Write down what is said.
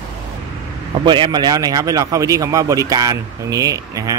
พอเปิดแอปมาแล้วนะครับให้เราเข้าไปที่คำว่าบริการตรงนี้นะฮะ